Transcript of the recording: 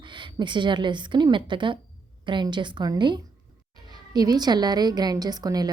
Mixie జార్లో వేసుకుని మెత్తగా గ్రైండ్ చేసుకోండి. ఇవి చల్లారి గ్రైండ్ చేసుకునే.